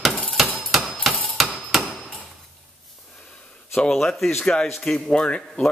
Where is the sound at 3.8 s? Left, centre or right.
Centre.